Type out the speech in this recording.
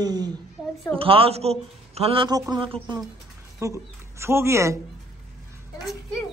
उठा उसको, उठाना, ठोकना ठोकना, सो गया है।